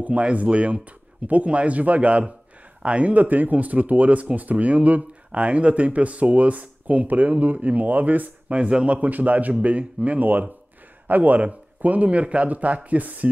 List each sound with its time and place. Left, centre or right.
0.0 s speech: right
8.5 s speech: right